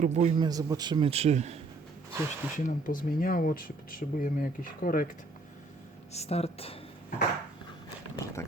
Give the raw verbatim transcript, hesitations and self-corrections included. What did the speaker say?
Spróbujmy, zobaczymy, czy coś tu się nam pozmieniało, czy potrzebujemy jakiś korekt. Start. Tak.